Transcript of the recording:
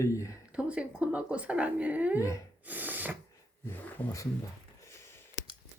예. 동생 고맙고 사랑해. 예. 예, 고맙습니다.